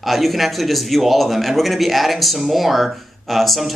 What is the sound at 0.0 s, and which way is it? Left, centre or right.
Speech, centre.